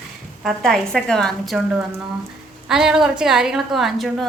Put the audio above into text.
10 ഐസൊക്കെ വാങ്ങിച്ചുകൊണ്ട് വന്നു. അങ്ങനെ ഞങ്ങൾ കുറച്ച് കാര്യങ്ങളൊക്കെ വാങ്ങിച്ചുകൊണ്ട്.